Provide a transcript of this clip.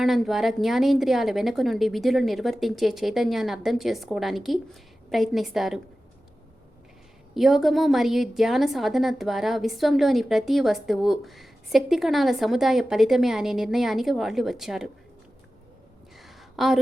ద్వారా జ్ఞానేంద్రియాల వెనుక నుండి విధులను నిర్వర్తించే చైతన్యాన్ని అర్థం చేసుకోవడానికి ప్రయత్నిస్తారు. యోగము మరియు ధ్యాన సాధన ద్వారా విశ్వంలోని ప్రతి వస్తువు శక్తి కణాల సముదాయ ఫలితమే అనే నిర్ణయానికి వాళ్ళు వచ్చారు. ఆ.